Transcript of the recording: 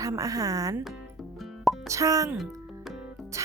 ทำอาหาร ช่าง